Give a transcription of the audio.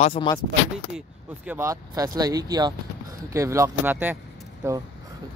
नमाज पढ़ ली थी, उसके बाद फ़ैसला यही किया कि व्लॉग बनाते हैं। तो।